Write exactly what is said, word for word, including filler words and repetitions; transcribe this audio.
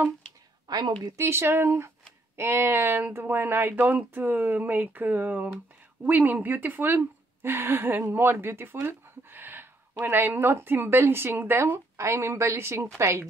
I'm a beautician, and when I don't uh, make uh, women beautiful and more beautiful, when I'm not embellishing them, I'm embellishing pages.